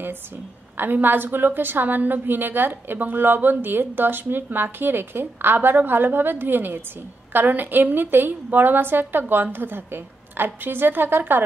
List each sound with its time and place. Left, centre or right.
0.7 s a woman's voice: right